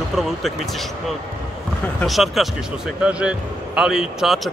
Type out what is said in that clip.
U prvoj utakmici košarkaški, što se kaže, ali i Čačak.